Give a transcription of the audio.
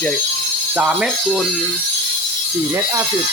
3 เมตรคูณ4เมตร50